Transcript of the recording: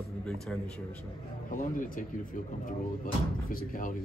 In the Big Ten this year. So. How long did it take you to feel comfortable with like the physicality?